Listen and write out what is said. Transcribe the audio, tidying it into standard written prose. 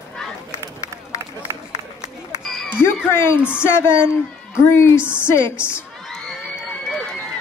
Ukraine 7, Greece 6.